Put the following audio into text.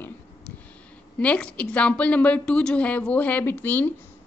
Next example number 2 जो है वो है बिटवीन।